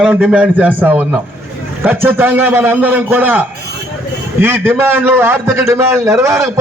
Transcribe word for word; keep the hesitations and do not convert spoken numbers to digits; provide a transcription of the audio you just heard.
మనం డిమాండ్ చేస్తా ఉన్నాం. ఖచ్చితంగా మనందరం కూడా ఈ డిమాండ్లు, ఆర్థిక డిమాండ్లు నెరవేరకపోతే.